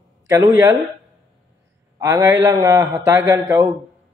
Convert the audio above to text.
Kaluyan, angay lang nga hatagan ka og.